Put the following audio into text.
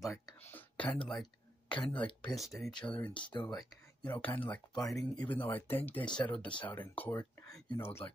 Like, kind of like pissed at each other and still like, you know, kind of like fighting, even though I think they settled this out in court, you know, like.